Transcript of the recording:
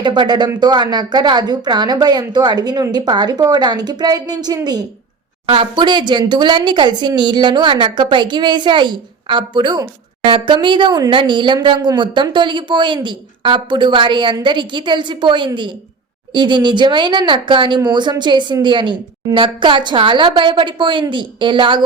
బయటపడడంతో ఆ నక్కరాజు ప్రాణభయంతో అడవి నుండి పారిపోవడానికి ప్రయత్నించింది. అప్పుడే జంతువులన్నీ కలిసి నీళ్లను ఆ నక్కపైకి వేశాయి. అప్పుడు నక్క మీద ఉన్న నీలం రంగు మొత్తం తొలగిపోయింది. అప్పుడు వారి అందరికీ తెలిసిపోయింది, ఇది నిజమైన నక్క అని మోసం చేసింది అని. నక్క చాలా భయపడిపోయింది. ఎలాగో.